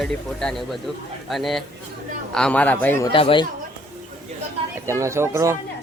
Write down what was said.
ફોટા ને એ બધું. અને આ મારા ભાઈ, મોટા ભાઈ, તેમનો છોકરો.